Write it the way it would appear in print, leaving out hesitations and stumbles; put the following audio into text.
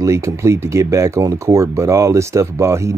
Complete to get back on the court, but all this stuff about he